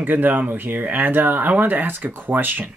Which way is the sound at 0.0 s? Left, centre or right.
Right.